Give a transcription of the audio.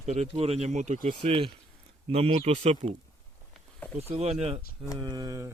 Перетворення мотокоси на мотосапу. Посилання.